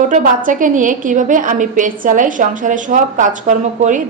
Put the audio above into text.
ছোট বাচ্চাকে নিয়ে কিভাবে আমি পেজ চালাই, সংসারে সব কাজকর্ম করি।